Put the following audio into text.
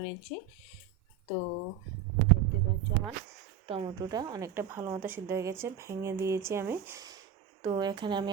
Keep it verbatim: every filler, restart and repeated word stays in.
নিচ্ছি। তো দেখতে পাচ্ছ আমার টমেটোটা অনেকটা ভালো মতো সিদ্ধ হয়ে গেছে, ভেঙে দিয়েছি আমি। তো এখানে আমি।